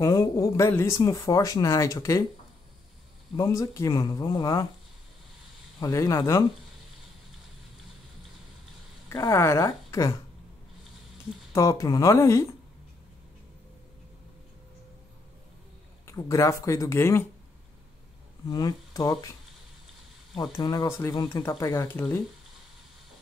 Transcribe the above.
Com o belíssimo Fortnite, ok? Vamos aqui, mano. Vamos lá. Olha aí, nadando. Caraca! Que top, mano. Olha aí. O gráfico aí do game. Muito top. Ó, tem um negócio ali. Vamos tentar pegar aquilo ali.